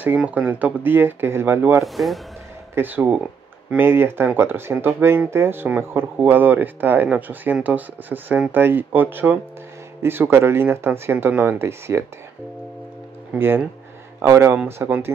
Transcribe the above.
Seguimos con el top 10, que es el Baluarte, que su media está en 420, su mejor jugador está en 868 y su Carolina está en 197. Bien, ahora vamos a continuar.